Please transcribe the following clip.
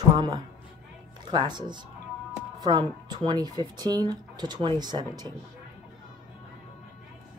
Trauma classes from 2015 to 2017.